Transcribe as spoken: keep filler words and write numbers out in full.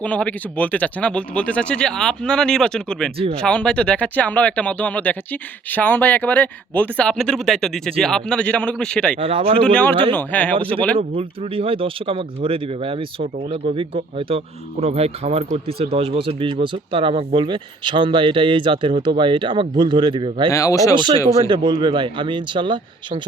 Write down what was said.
কোনোভাবে কিছু বলতে চাচ্ছে না, বলতে বলতে চাচ্ছে যে আপনারা নির্বাচন করবেন। জি ভাই। শাওন ভাই তো দেখাচ্ছে, আমরাও একটা মাধ্যম আমরা দেখাচ্ছি। শাওন ভাই একেবারে বলতেছে আপনাদের উপর দায়িত্ব দিচ্ছে যে জি ভাই। আপনারা যেটা মনে করবেন সেটাই, আর আবারও বলি শুধু নেওয়ার জন্য। হ্যাঁ হ্যাঁ ভাই, আমার যদি অবশ্যই বলেন। কোনো ভুল ত্রুটি হয় দর্শক আমাকে ধরে দিবে ভাই, আমি ছোট, অনেক অভিজ্ঞ, হয়তো কোনো ভাই খামার করতেছে দশ বছর বিশ বছর, তারা আমাকে বলবে শাওন ভাই এটা এই জাতের হতো বা এটা আমাকে ভুল ধরে দিবে ভাই। হ্যাঁ, অবশ্যই, অবশ্যই, অবশ্যই কমেন্টে বলবে ভাই, আমি ইনশাল্লাহ সংশোধন।